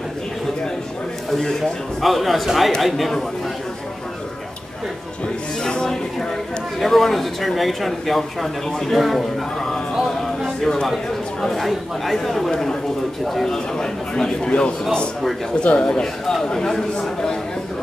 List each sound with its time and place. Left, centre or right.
1.4 s speech: centre
5.6 s a sound: centre
6.8 s speech: centre
10.2 s music: centre
11.4 s a man's voice: centre